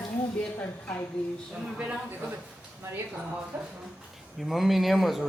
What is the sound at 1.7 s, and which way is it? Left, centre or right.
Speech, centre.